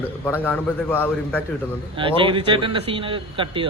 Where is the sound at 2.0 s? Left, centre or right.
Centre.